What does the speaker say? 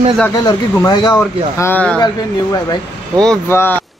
में जाके लड़की घुमाएगा और क्या। हाँ। New girlfriend, new bike. ओ वाह।